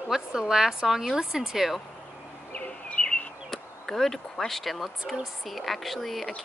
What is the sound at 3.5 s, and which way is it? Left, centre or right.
Speech, centre.